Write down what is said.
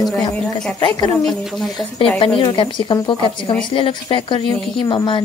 को यहाँ पर हल्का सा फ्राई करूँगी। अपने पनीर और कैप्सिकम को, कैप्सिकम इसलिए अलग से फ्राई कर रही हूँ क्योंकि मम्मा।